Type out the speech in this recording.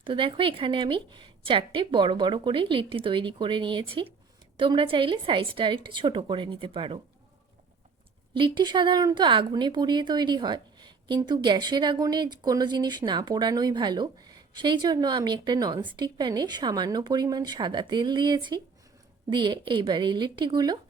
তো দেখো, এখানে আমি চারটে বড় বড় করে লিট্টি তৈরি করে নিয়েছি। তোমরা চাইলে সাইজটা আর একটু ছোট করে নিতে পারো। লিট্টি সাধারণত আগুনে পুড়িয়ে তৈরি হয়, কিন্তু গ্যাসের আগুনে কোনো জিনিস না পোড়ানোই ভালো। সেই জন্য আমি একটা ননস্টিক প্যানে সামান্য পরিমাণ সাদা তেল দিয়েছি। দিয়ে এইবার এই লিট্টিগুলো